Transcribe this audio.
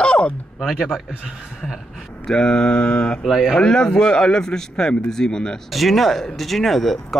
On. When I get back. Like, I love just playing with the zoom on this. Did you know that?